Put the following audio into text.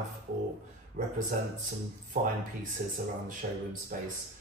Or represent some fine pieces around the showroom space.